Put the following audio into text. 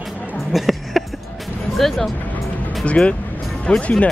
Good though. It's good? Where to next?